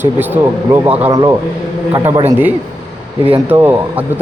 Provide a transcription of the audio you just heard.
చూపిస్తూ గ్లోబ్ ఆకారంలో కట్టబడింది. ఇది ఎంతో అద్భుతం.